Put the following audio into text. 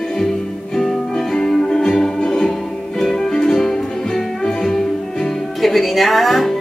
ケブリナ。